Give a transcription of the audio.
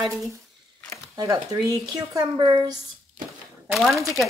I got 3 cucumbers. I wanted to get